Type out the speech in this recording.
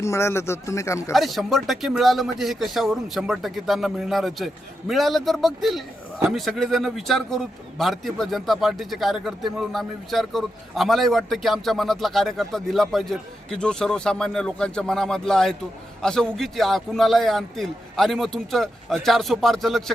मिळालं तर तुम्ही काम करा. अरे, 100% मिळालं म्हणजे हे कशावरून 100% त्यांना मिळणारच आहे. मिळालं तर बघतील. आम्ही सगळेजण विचार करू, भारतीय जनता पार्टीचे कार्यकर्ते मिळून आम्ही विचार करू. आम्हालाही वाटतं की आमच्या मनातला कार्यकर्ता दिला पाहिजे की जो सर्वसामान्य लोकांच्या मनामधला आहे तो. असं उगीच कुणालाही आणतील आणि मग तुमचं 400 पारचं लक्ष.